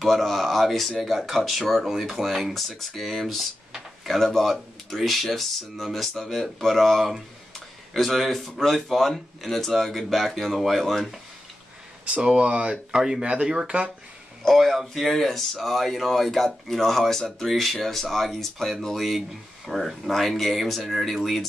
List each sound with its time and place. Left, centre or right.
0.0 s speech: centre
12.0 s speech: right
14.4 s speech: centre